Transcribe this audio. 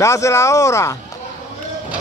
Dásela ahora.